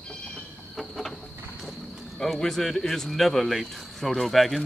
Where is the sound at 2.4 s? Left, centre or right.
Centre.